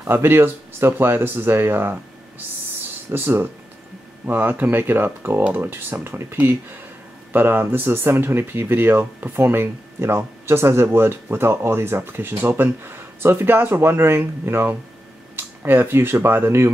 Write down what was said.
Videos still play. This is a well, I can make it up, go all the way to 720p. But this is a 720p video performing, you know, just as it would without all these applications open. So if you guys were wondering, you know, if you should buy the new